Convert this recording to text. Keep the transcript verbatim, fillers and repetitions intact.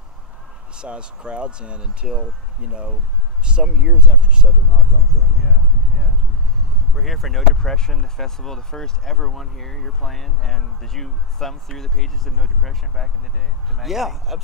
Sized crowds in until, you know, some years after Southern Rock Opera. Yeah, yeah. We're here for No Depression, the festival, the first ever one here you're playing. And did you thumb through the pages of No Depression back in the day? The Yeah,